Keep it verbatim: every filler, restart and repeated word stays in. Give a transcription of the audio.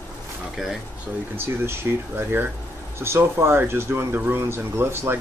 Okay, so you can see this sheet right here. So, so far, just doing the runes and glyphs like